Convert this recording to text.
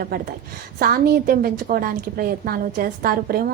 పడతాయి. సాన్నిహిత్యం పెంచుకోవడానికి ప్రయత్నాలు చేస్తారు. ప్రేమ.